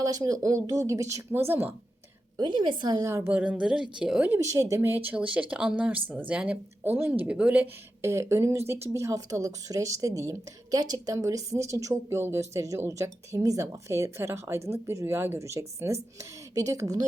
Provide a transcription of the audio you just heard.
Şimdi olduğu gibi çıkmaz ama öyle mesajlar barındırır ki, öyle bir şey demeye çalışır ki anlarsınız. Yani onun gibi böyle önümüzdeki bir haftalık süreçte diyeyim, gerçekten böyle sizin için çok yol gösterici olacak temiz ama ferah, aydınlık bir rüya göreceksiniz. Ve diyor ki buna